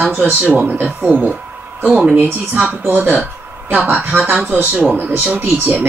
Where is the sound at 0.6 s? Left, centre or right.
Right.